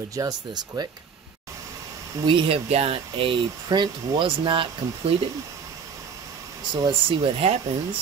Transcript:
Adjust this quick. We have got a print was not completed. So let's see what happens.